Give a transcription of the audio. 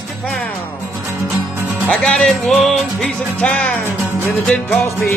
Pound. I got it one piece at a time, and it didn't cost me.